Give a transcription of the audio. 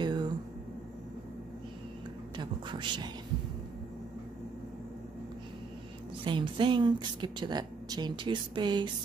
2, double crochet. Same thing, skip to that chain 2 space.